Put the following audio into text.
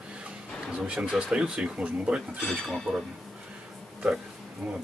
Заусенцы остаются, их можно убрать надфилечком аккуратно. Так, ну ладно.